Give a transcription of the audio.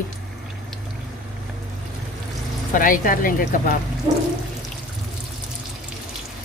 Fry कर लेंगे कबाब।